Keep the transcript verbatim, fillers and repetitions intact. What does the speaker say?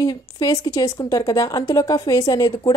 ఫేస్కి చేసుకుంటారు కదా, అంతలోకి ఆ ఫేస్ అనేది కూడా.